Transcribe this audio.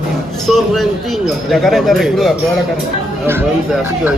Sorrentino. La carne está re cruda, probá la carne. Vamos a poner un pedacito de